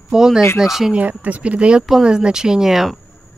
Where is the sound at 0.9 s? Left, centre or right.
Right; by 3.0 s centre.